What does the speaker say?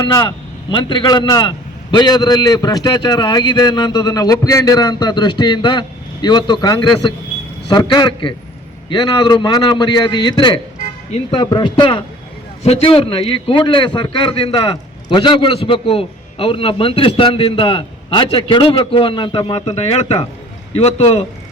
ಮಂತ್ರಿಗಳನ್ನ ಬೈಯೋದ್ರಲ್ಲಿ ಭ್ರಷ್ಟಾಚಾರ ಆಗಿದೆ ಅನ್ನೋಂಥದ್ದನ್ನು ಒಪ್ಕೊಂಡಿರೋ ಅಂಥ ದೃಷ್ಟಿಯಿಂದ ಇವತ್ತು ಕಾಂಗ್ರೆಸ್ ಸರ್ಕಾರಕ್ಕೆ ಏನಾದರೂ ಮಾನ ಮರ್ಯಾದೆ ಇದ್ದರೆ ಇಂಥ ಭ್ರಷ್ಟ ಸಚಿವರನ್ನ ಈ ಕೂಡಲೇ ಸರ್ಕಾರದಿಂದ ವಜಾಗೊಳಿಸ್ಬೇಕು, ಅವ್ರನ್ನ ಮಂತ್ರಿ ಸ್ಥಾನದಿಂದ ಆಚೆ ಕೆಡಬೇಕು ಅನ್ನೋಂಥ ಮಾತನ್ನು ಹೇಳ್ತಾ ಇವತ್ತು.